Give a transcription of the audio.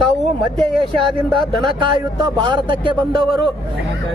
ತಾವು ಮಧ್ಯ ಏಷ್ಯಾದಿಂದ ದನ ಕಾಯುತ್ತಾ ಭಾರತಕ್ಕೆ ಬಂದವರು.